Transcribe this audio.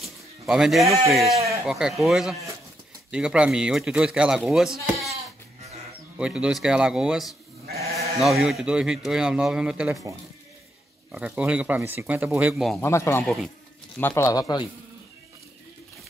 Pra vender no preço. Qualquer coisa, liga pra mim. 82 que é Alagoas. 82 que é Alagoas. 982 2299 é o meu telefone. Qualquer coisa liga pra mim. 50 borrego bom. Vai mais pra lá um pouquinho. Mais pra lá, vai pra ali.